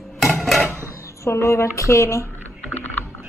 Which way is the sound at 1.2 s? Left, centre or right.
Left.